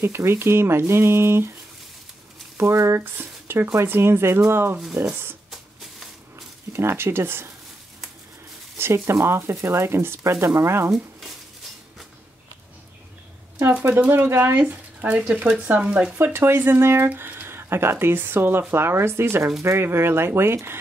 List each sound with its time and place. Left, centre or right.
0.0 s speech: right
2.5 s speech: right
5.5 s music: centre
6.7 s speech: right
8.7 s speech: right
13.8 s speech: right
15.0 s speech: centre
16.3 s speech: right